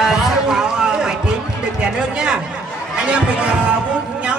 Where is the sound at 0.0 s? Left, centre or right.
Centre.